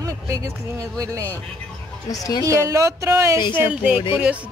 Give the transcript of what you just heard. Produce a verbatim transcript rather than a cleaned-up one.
No me pegues, que sí me duele. Lo siento. Y el otro es el de Curiosity.